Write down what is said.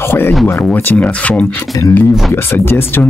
where you are watching us from and leave your suggestion.